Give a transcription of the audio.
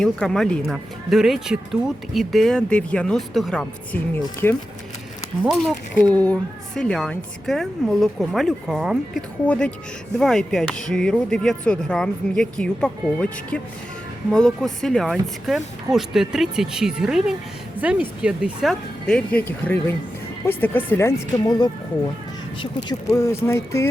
Мілка маліна. До речі, тут іде 90 грам в цій мілці. Молоко селянське, молоко малюкам підходить, 2,5 жиру, 900 грам в м'якій упаковочці. Молоко селянське коштує 36 гривень замість 59 гривень. Ось таке селянське молоко. Ще хочу знайти.